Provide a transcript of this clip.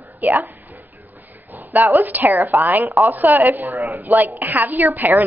Yeah. That was terrifying. Also, if, like, have your parents